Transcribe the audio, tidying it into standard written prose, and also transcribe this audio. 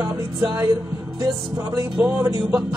Probably tired, this is probably boring you, but.